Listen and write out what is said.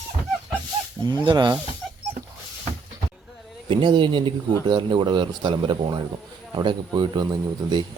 എന്താടാ? പിന്നെ അത് കഴിഞ്ഞ് എനിക്ക് കൂട്ടുകാരന്റെ കൂടെ വേറൊരു സ്ഥലം വരെ പോകണമായിരുന്നു. അവിടെയൊക്കെ പോയിട്ട് വന്ന് കഴിഞ്ഞപ്പോൾ.